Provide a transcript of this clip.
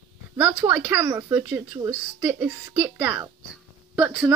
That's why camera footage was skipped out. But tonight.